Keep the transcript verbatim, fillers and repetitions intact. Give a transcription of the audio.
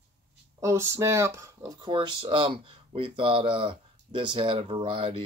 Oh, snap! Of course, um, we thought uh, this had a variety.